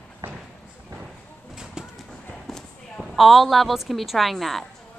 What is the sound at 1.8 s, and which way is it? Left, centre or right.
Clip-clop, centre.